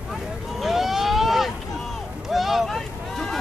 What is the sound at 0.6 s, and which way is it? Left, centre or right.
Speech, centre.